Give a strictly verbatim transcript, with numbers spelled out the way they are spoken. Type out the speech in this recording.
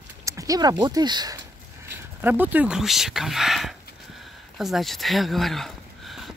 Кем работаешь? Работаю грузчиком. Значит, я говорю,